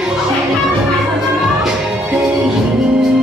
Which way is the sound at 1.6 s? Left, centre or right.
Centre.